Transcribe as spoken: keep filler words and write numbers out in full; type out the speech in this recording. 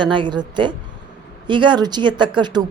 ಚೆನ್ನಾಗಿರುತ್ತೆ. ಈಗ ರುಚಿಗೆ ತಕ್ಕಷ್ಟು.